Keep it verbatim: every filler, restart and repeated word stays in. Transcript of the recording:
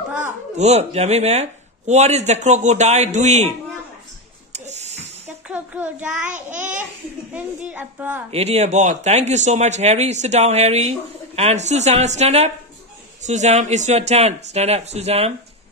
Ball. Good. ပြန်မေးမယ် What is the crocodile doing? The crocodile is hitting a ball. Hitting a ball. Thank you so much, Harry. Sit down, Harry. And Susan, stand up. Susan, it's your turn. Stand up, Susan.